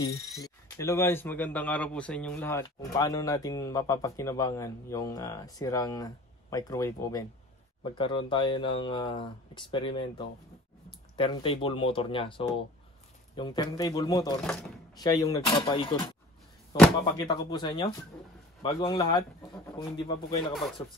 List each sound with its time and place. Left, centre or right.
0.4 s a man's voice: centre